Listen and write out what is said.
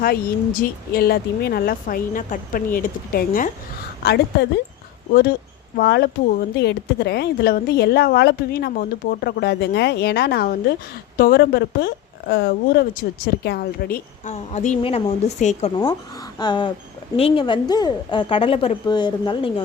இஞ்சி எல்லாத்தையுமே நல்லா ஃபைனாக கட் பண்ணி எடுத்துக்கிட்டேங்க. அடுத்தது ஒரு வாழைப்பூ வந்து எடுத்துக்கிறேன். இதில் வந்து எல்லா வாழைப்பூவையும் நம்ம வந்து போட்டுறக்கூடாதுங்க. ஏன்னா நான் வந்து துவரம்பருப்பு ஊற வச்சு வச்சுருக்கேன் ஆல்ரெடி. அதையுமே நம்ம வந்து சேர்க்கணும். நீங்கள் வந்து கடலைப்பருப்பு இருந்தாலும் நீங்கள்.